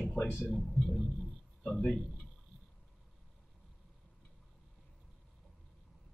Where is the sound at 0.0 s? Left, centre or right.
Centre.